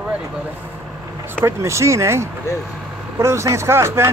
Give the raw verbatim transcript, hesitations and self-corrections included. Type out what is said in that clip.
Already, buddy. It's quite the machine, eh? It is. What do those things cost, Ben?